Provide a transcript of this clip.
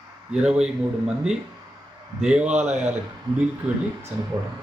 23 మంది దేవాలయాలకు, గుడికి వెళ్ళి చనిపోవడం.